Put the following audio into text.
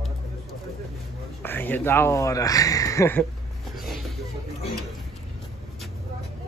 Aí é da hora.